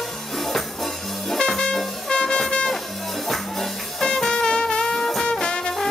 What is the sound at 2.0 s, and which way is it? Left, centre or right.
Music, centre.